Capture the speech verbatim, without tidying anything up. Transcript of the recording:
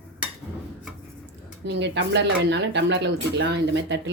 நீங்கள் டம்ளரில் வேணாலும் டம்ளரில் ஊற்றிக்கலாம். இந்த மாதிரி தட்டில்.